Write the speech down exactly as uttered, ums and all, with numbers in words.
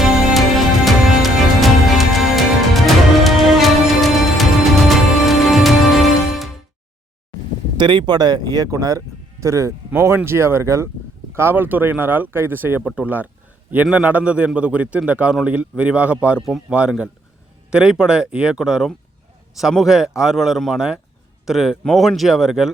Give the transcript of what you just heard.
திரைப்பட இயக்குனர் திரு மோகன்ஜி அவர்கள் காவல்துறையினரால் கைது செய்யப்பட்டுள்ளார். என்ன நடந்தது என்பது குறித்து இந்த காணொளியில் விரிவாக பார்ப்போம், வாருங்கள். திரைப்பட இயக்குனரும் சமூக ஆர்வலருமான திரு மோகன்ஜி அவர்கள்.